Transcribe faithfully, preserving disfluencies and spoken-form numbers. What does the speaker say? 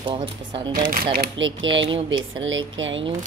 बहुत पसंद है। सर्फ लेके आई हूँ, बेसन लेके आई हूँ।